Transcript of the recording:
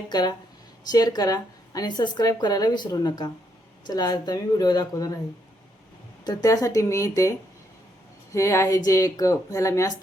करा, शेअर करा आणि सबस्क्राईब करायला विसरू नका. चला, आता मी व्हिडिओ दाखवणार आहे. तर त्यासाठी मी इथे हे आहे जे एक ह्याला मी.